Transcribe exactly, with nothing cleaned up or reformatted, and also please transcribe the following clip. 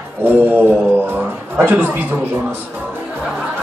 О, а что ты спиздил уже у нас?